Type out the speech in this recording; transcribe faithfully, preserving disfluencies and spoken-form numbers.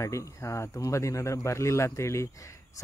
ಮಾಡಿ. ತುಂಬ ದಿನದ ಬರಲಿಲ್ಲ ಅಂತೇಳಿ.